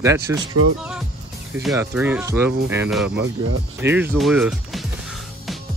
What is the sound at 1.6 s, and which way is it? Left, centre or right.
Speech, centre.